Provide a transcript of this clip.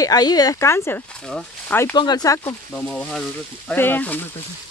Ahí descanse. Ah. Ahí ponga el saco. Vamos a bajar un ratito. Sí.